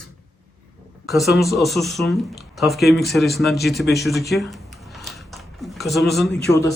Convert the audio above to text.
Kasamız Asus'un TUF Gaming serisinden GT502. Kasamızın iki oda.